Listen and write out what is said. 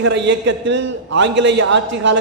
இயக்கத்தில் ஆங்கிலேய ஆட்சி கால.